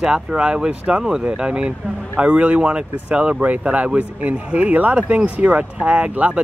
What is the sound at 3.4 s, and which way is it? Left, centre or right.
Speech, right.